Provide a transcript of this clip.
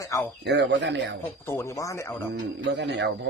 เอา เออ บ่ทันได้เอา หกตัวนี่บ่ทันได้เอาดอก บ่ทันได้เอา เพราะ